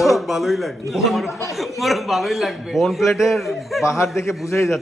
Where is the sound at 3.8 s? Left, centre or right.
Centre.